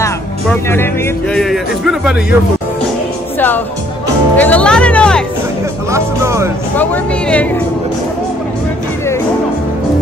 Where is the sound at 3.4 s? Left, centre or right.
Centre.